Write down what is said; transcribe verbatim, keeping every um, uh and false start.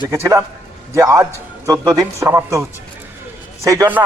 রেখেছিলাম যে আজ চোদ্দ দিন সমাপ্ত হচ্ছে, সেই জন্য।